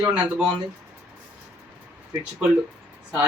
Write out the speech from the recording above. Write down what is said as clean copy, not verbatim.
చూడండి ఎంత బాగుంది, రిచ్ పళ్ళు.